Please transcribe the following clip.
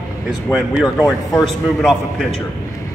Is when we are going first movement off a pitcher.